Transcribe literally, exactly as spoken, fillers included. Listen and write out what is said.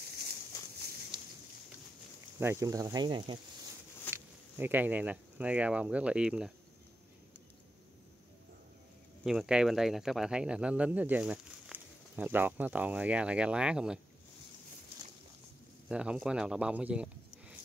Đây chúng ta thấy này ha, cái cây này nè, nó ra bông rất là im nè. Nhưng mà cây bên đây nè, các bạn thấy nè, nó nín hết trơn nè, đọt nó toàn là ra là ra lá không nè. Đó, không có nào là bông hết trơn.